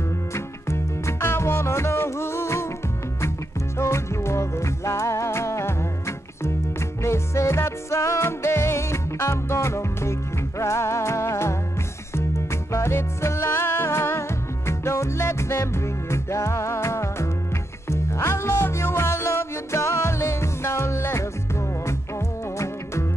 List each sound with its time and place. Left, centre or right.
0.3 s music: left
3.7 s music: left